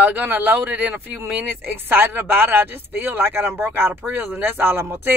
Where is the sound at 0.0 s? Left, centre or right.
Right.